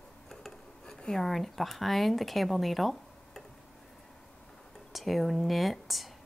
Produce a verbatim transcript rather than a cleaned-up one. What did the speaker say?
Yarn behind the cable needle to knit.